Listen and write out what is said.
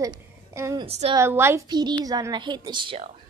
And it's Live PD's on, and I hate this show.